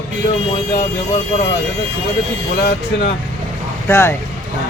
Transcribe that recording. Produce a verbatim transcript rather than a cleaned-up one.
Kilo ময়দা ব্যবহার করা হয় দাদা, সেটা তো ঠিক বলা যাচ্ছে না। তাই? হ্যাঁ।